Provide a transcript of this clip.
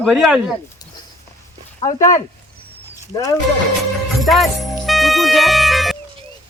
ભરી આલજે. અવતાર. ના ઉતાર. ઉતાર. તું કોણ છે?